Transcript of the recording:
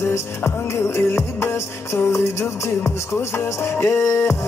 Здесь ангел или бес, кто ведет к тебе сквозь лес, yeah.